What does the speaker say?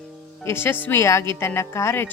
ಯಶಸ್ವಿಯಾಗಿ ತನ್ನ ಕಾರ್ಯ.